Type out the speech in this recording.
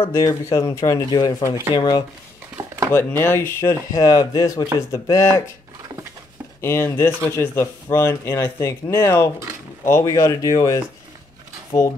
There because I'm trying to do it in front of the camera. But now you should have this, which is the back, and this, which is the front. And I think now all we got to do is fold.